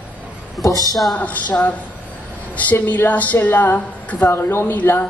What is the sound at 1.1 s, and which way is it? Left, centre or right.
A woman's voice, centre.